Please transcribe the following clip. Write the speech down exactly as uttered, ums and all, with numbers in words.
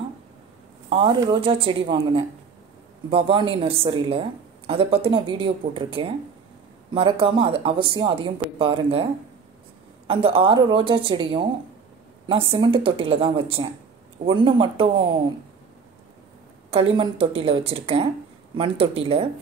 ஆறு ரோஜா செடி வாங்கினேன் பவானி நர்சரியில். அதை பற்றி நான் வீடியோ போட்டிருக்கேன், மறக்காமல் அது அவசியம் அதையும் போய் பாருங்கள். அந்த ஆறு ரோஜா செடியும் நான் சிமெண்ட் தொட்டியில் தான் வச்சேன். ஒன்று மட்டும் களிமண் தொட்டியில் வச்சுருக்கேன், மண் தொட்டியில்.